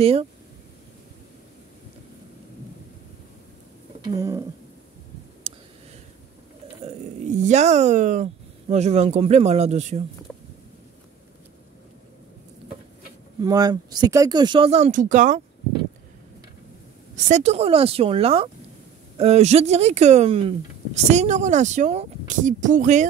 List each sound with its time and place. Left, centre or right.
0.0 s speech: right
4.0 s speech: centre
5.4 s a sound: right
6.8 s speech: right
13.4 s speech: centre
17.1 s speech: right